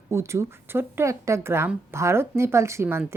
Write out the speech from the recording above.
উঁচু ছোট্ট একটা গ্রাম ভারত নেপাল সীমান্তে।